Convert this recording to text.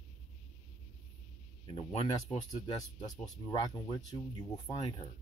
And the one that's supposed to be rocking with you, you will find her.